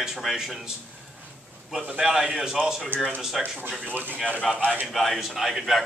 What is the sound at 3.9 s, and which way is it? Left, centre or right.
Speech, right.